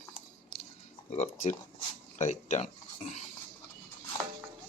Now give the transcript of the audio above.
ഇത് കുറച്ച് ടൈറ്റാണ്.